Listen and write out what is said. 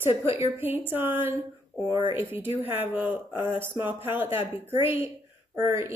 to put your paints on, or if you do have a small palette, that'd be great. Or